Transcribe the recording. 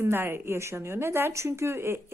Yaşanıyor. Neden? Çünkü